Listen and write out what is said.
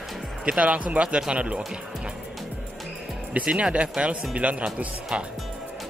Kita langsung bahas dari sana dulu, oke. Nah, di sini ada FKL 900H.